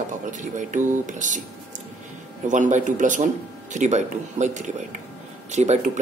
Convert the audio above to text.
Power 3 by 2 plus c, 1 by 2 plus 1 3 by 2 by 3 by 2, 3 by 2।